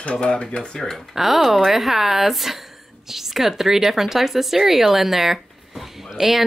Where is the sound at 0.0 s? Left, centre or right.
Left.